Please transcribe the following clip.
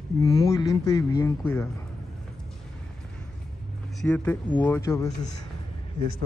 Muy limpio y bien cuidado. 7 u 8 veces esta.